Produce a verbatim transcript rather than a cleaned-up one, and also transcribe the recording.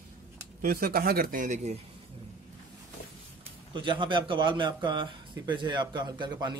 तो इसका कहाँ करते हैं देखिए, तो जहाँ पे आपका वाल में आपका सीपेज है, आपका हल्का हल्का पानी।